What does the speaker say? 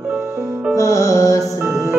आस।